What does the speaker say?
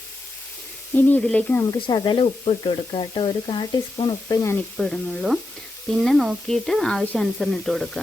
ഇനി ഇതിലേക്ക് നമുക്ക് ശകലം ഉപ്പ് ഇട്ട് കൊടുക്കാം കേട്ടോ. ഒരു 1/4 ടീസ്പൂൺ ഉപ്പ് ഞാനിപ്പോൾ ഇടുന്നുള്ളൂ. പിന്നെ നോക്കിയിട്ട് ആവശ്യാനുസരണം ഇട്ട് കൊടുക്കാം.